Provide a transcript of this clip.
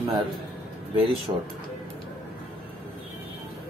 Femur very short.